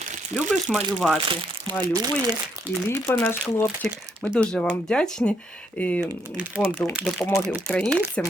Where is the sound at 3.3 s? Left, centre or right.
Left.